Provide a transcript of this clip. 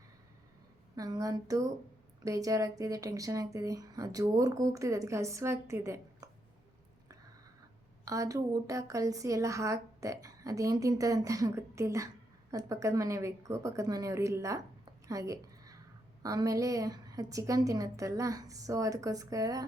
ನನಗಂತೂ ಬೇಜಾರಾಗ್ತಿದೆ, ಟೆನ್ಷನ್ ಆಗ್ತಿದೆ. ಅದು ಜೋರು ಕೂಗ್ತಿದೆ, ಅದಕ್ಕೆ ಹಸಿವಾಗ್ತಿದೆ. ಆದರೂ ಊಟ ಕಲಸಿ ಎಲ್ಲ ಹಾಕಿದೆ. ಅದೇನು ತಿಂತದೆ ಅಂತ ಗೊತ್ತಿಲ್ಲ. ಅದು ಪಕ್ಕದ ಮನೆ ಬೆಕ್ಕು, ಪಕ್ಕದ ಮನೆಯವರು ಇಲ್ಲ ಹಾಗೆ. ಆಮೇಲೆ ಅದು ಚಿಕನ್ ತಿನ್ನುತ್ತಲ್ಲ, ಸೊ ಅದಕ್ಕೋಸ್ಕರ.